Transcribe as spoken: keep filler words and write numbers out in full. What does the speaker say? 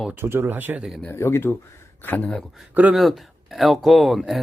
조절을 하셔야 되겠네요. 여기도 가능하고. 그러면 에어컨.